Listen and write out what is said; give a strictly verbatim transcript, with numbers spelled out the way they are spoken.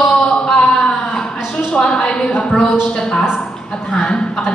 Uh, as usual, I will approach the task at hand.